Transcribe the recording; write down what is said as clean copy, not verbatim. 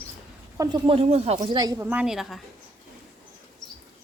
คนทุกมื้อทุกมื้อเขาก็สิได้อยู่ประมาณนี้แหละค่ะ